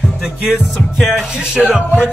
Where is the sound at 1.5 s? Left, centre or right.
Centre.